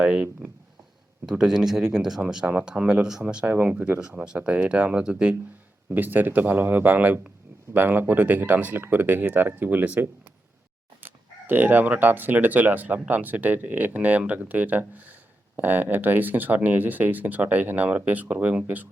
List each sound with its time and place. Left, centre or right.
0.0 s speech: centre
5.9 s speech: right